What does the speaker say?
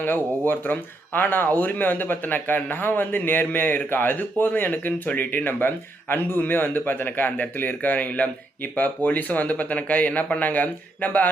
ஒவ்வொருத்தரும். ஆனால் அவருமே வந்து பார்த்தோன்னாக்கா நான் வந்து நேர்மையாக இருக்கேன், அது போதும் எனக்குன்னு சொல்லிட்டு நம்ம அன்புமே வந்து பார்த்தோன்னாக்கா அந்த இடத்துல இருக்காங்களா. இப்போ போலீஸும் வந்து பார்த்தோன்னாக்கா என்ன பண்ணாங்க, நம்ம.